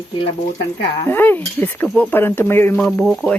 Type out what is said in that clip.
Kilabutan ka, ah. Ay, Diyos ko po, parang tumayo yung mga buhok ko eh.